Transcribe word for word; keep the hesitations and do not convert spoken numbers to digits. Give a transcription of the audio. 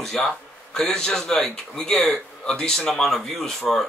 Y'all. Cause it's just like we get a decent amount of views for.